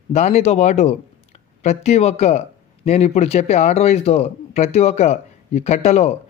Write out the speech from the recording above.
దానితో పాటు ప్రతి ఒక్క నేను ఇప్పుడు చెప్పే ఆర్డర్ వైజ్తో ప్రతి ఒక్క ఈ కట్టలో.